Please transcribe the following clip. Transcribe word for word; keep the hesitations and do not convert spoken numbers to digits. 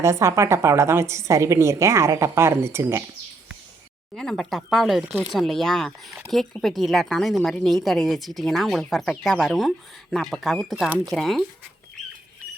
அதை சாப்பாடு டப்பாவில் தான் வச்சு சரி பண்ணியிருக்கேன். அரை டப்பா இருந்துச்சுங்க. நம்ம டப்பாவில் எடுத்து வச்சோம் இல்லையா, கேக்கு பெட்டி இல்லாட்டினாலும் இந்த மாதிரி நெய் தடவி வச்சுக்கிட்டிங்கன்னா உங்களுக்கு பர்ஃபெக்டாக வரும். நான் இப்போ கவுத்து காமிக்கிறேன்.